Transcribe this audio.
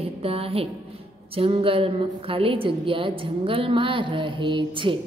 રહેતા હૈ. જંગલમાં ખાલી જગ્યા જંગલમાં રહે છે.